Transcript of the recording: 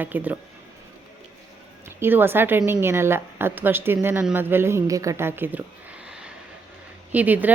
ಹಾಕಿದ್ರು. ಇದು ಹೊಸ ಟ್ರೆಂಡಿಂಗ್ ಏನಲ್ಲ, 10 ವರ್ಷದಿಂದ ನನ್ನ ಮದುವೆಲೂ ಹೀಗೆ ಕಟ್ಟಾಕಿದ್ರು. ಇದಿದ್ರೆ.